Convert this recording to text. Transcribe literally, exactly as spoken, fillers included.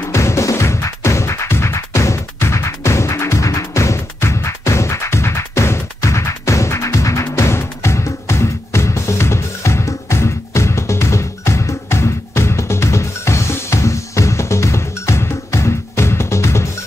(no speech)